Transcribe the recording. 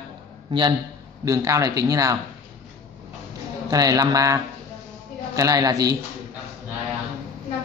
Nhân đường cao này tính như nào? Cái này 5A. Cái này là gì?